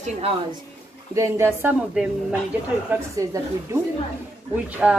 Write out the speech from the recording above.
Hours. Then there are some of the mandatory practices that we do, which are